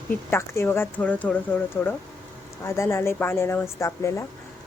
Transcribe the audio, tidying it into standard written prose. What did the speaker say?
पीठ टाकते बघा थोडं थोडं थोडं थोडं. आदान आले पाण्याला मस्त आपल्याला.